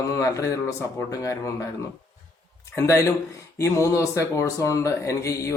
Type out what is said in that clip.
നല്ല രീതിയിലുള്ള സപ്പോർട്ടും കാര്യങ്ങളും ഉണ്ടായിരുന്നു. എന്തായാലും ഈ 3 ദിവസത്തെ കോഴ്സ് കൊണ്ട് എനിക്ക് ഈ